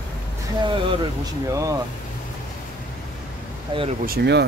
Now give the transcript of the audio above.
타이어를 보시면